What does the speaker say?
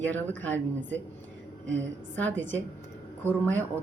Yaralı kalbinizi sadece korumaya